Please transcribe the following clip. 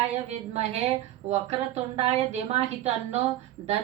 విద్మహే వక్రతుండాయ ధీమహి తన్నో.